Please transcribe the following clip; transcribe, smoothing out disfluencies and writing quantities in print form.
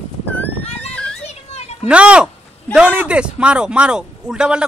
No, don't eat this. मारो मारो, उल्टा पल्टा।